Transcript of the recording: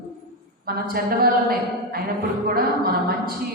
మనం చెడ్డవాళ్ళమే అయినప్పుడు కూడా మన మంచి.